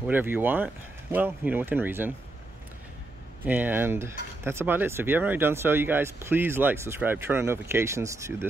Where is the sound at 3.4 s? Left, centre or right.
Centre.